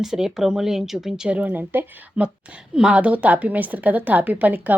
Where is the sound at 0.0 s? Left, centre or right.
Centre.